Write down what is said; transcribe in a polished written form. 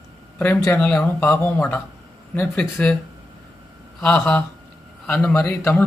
Prime channel எவனும் பார்க்கவும் மாட்டான். நெட்ஃப்ளிக்ஸு, ஆஹா, அந்த மாதிரி தமிழ்.